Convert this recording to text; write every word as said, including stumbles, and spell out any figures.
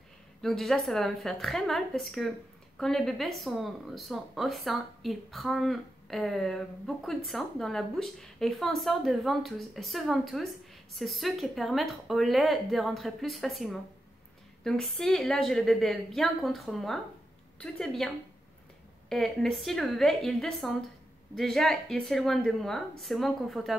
Donc déjà, ça va me faire très mal parce que quand les bébés sont, sont au sein, ils prennent euh, beaucoup de sang dans la bouche et ils font en sorte de ventouse. Et ce ventouse, c'est ce qui permet au lait de rentrer plus facilement. Donc si là j'ai le bébé bien contre moi, tout est bien. Et, mais si le bébé il descend, déjà il s'éloigne de moi, c'est moins confortable.